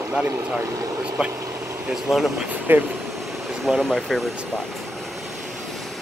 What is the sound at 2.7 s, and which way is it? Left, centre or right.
Speech, right.